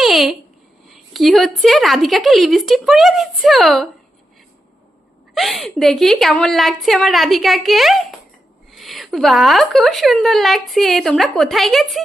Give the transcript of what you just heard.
কি হচ্ছে, রাধিকাকে লিপস্টিক পরিয়ে দিচ্ছ? দেখি কেমন লাগছে আমার রাধিকাকে। বাহ, খুব সুন্দর লাগছে। তোমরা কোথায় গেছিলে?